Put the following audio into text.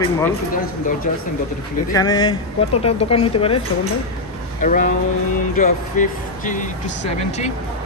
মল। দরজা আছে, আমি দরজাটা খুলে দিই। এখানে কতটা দোকান হইতে পারে শোভন ভাই? Around 50 to 70.